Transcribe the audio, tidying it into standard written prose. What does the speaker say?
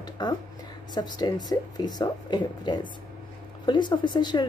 a substantive piece of evidence. Police officer shall